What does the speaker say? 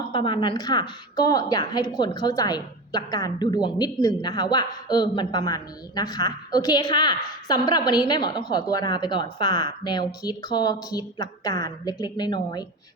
ประมาณนั้นค่ะ ก็อยากให้ทุกคนเข้าใจหลักการดูดวงนิดนึงนะคะว่าเออมันประมาณนี้นะคะ โอเคค่ะสำหรับวันนี้แม่หมอต้องขอตัวลาไปก่อนฝากแนวคิดข้อคิดหลักการเล็กๆน้อยๆ